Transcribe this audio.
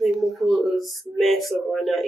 Moko is massive right now.